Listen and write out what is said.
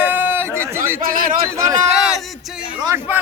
দিচ্ছি, দিচ্ছি, দিচ্ছি, দিচ্ছি।